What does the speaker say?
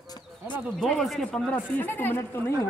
है ना। तो 2:15-30 तो मिनट तो नहीं हुआ।